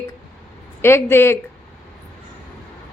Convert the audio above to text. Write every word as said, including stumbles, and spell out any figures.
एक दे एक.